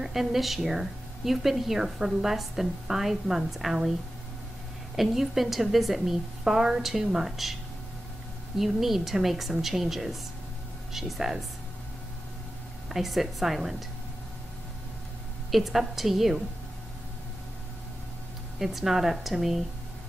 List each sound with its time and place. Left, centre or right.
0.0 s a woman's voice: centre
4.9 s a woman's voice: centre
8.5 s a woman's voice: centre
12.9 s a woman's voice: centre
15.5 s a woman's voice: centre
18.6 s a woman's voice: centre